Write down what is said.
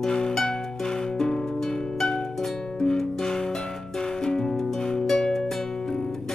(no speech)